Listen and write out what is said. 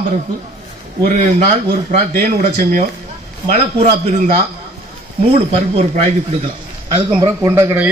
பருப்பு ஒரு நாள் ஒரு புறா தேன் விட சமயம் மழை கூறாப்பு இருந்தால் 3 பருப்பு ஒரு புறாய்க்கு கொடுக்கலாம். அதுக்கப்புறம் கொண்டக்கடலை.